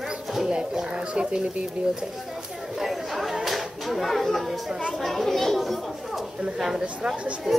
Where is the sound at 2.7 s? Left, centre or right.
Centre.